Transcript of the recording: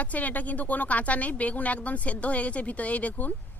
এটা কিন্তু কোনো কাঁচা নেই, বেগুন একদম সেদ্ধ হয়ে গেছে ভিতরে, এই দেখুন।